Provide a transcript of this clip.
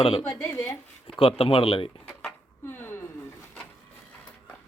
Model. కొత్త model అది.